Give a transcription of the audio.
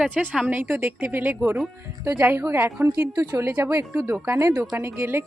আছে, সামনেই তো দেখতে পেলে গরু। তো যাই হোক, এখন কিন্তু চলে যাব একটু দোকানে। দোকানে গেলে।